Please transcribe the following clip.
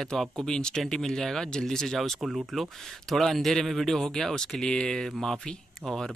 तो आपको भी इंस्टेंट ही मिल जाएगा। जल्दी से जाओ इसको लूट लो। थोड़ा अंधेरे में वीडियो हो गया, उसके लिए माफ़ी। और।